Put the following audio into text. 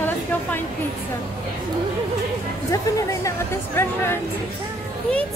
Let's go find pizza. Definitely not at this restaurant. Pizza!